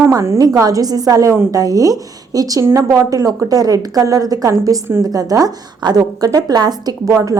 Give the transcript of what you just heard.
అన్ని గాజు సీసాలే ఉంటాయి. ఈ చిన్న బాటిల్ ఒకటే రెడ్ కలర్ది కనిపిస్తుంది కదా, అది ఒక్కటే ప్లాస్టిక్ బాటిల్.